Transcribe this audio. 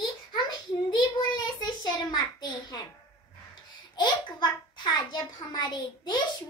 हम हिंदी बोलने से शर्माते हैं। एक वक्त था जब हमारे देश।